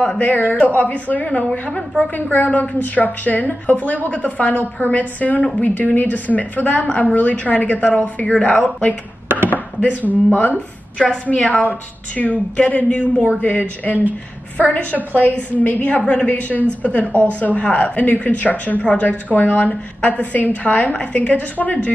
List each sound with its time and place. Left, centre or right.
0.2 s a woman's voice: left
17.9 s a woman's voice: left
18.8 s a woman's voice: left
19.3 s a woman's voice: left